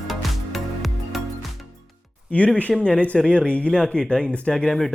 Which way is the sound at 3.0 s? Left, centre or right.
Left.